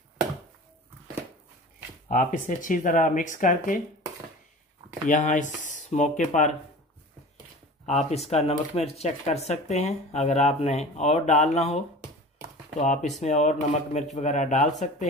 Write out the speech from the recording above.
आप इसे अच्छी तरह मिक्स करके यहाँ इस मौके पर आप इसका नमक मिर्च चेक कर सकते हैं। अगर आपने और डालना हो तो आप इसमें और नमक मिर्च वगैरह डाल सकते।